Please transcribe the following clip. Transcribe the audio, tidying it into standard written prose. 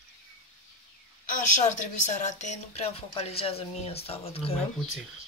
Așa ar trebui să arate, nu prea îmi focalizează mie asta, văd că. Mai puțin.